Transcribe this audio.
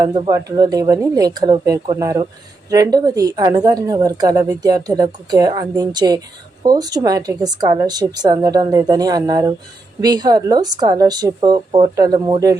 అందుబాటులో లేవని లేఖలో పేర్కొన్నారు. రెండవది, అణగారిన వర్గాల విద్యార్థులకు అందించే post matric scholarships అందడం లేదని అన్నారు. బీహార్లో స్కాలర్షిప్ పోర్టల్ 3 ఏళ్ల.